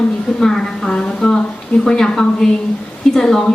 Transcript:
นี้ขึ้นมานะคะ แล้วก็มีคนอยากฟังเพลงที่จะร้อง